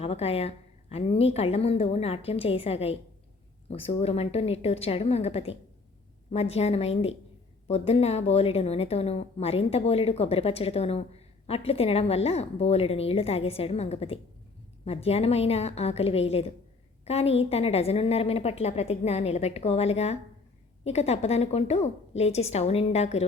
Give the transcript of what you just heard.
ఆవకాయ అన్నీ కళ్ల ముందు నాట్యం చేయసాగాయి. ఉసూరుమంటూ నిట్టూర్చాడు మంగపతి. మధ్యాహ్నమైంది. పొద్దున్న బోలెడు నూనెతోనూ మరింత బోలెడు కొబ్బరి పచ్చడితోనూ అట్లు తినడం వల్ల బోలెడు నీళ్లు తాగేశాడు మంగపతి. మధ్యాహ్నమైనా ఆకలి వేయలేదు. కానీ తన డజనున్నర మినపట్ల ప్రతిజ్ఞ నిలబెట్టుకోవాలిగా. ఇక తప్పదనుకుంటూ లేచి స్టవ్ నిండా.